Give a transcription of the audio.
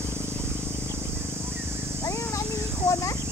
อันนี้ตรงนั้นมีโคลนไหม?